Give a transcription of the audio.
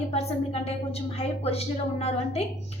Person మీకంటే కొంచెం high పొజిషన్లో ఉన్నారు అంటే.